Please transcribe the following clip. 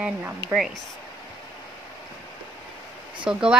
Numbers. So, gawa